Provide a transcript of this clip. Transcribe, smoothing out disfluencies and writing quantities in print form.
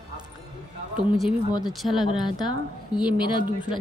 तो मुझे भी बहुत अच्छा लग रहा था। ये मेरा दूसरा।